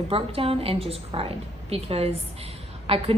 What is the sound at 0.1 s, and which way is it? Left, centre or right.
A woman's voice, right.